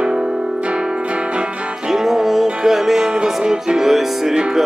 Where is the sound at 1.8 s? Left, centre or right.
Centre.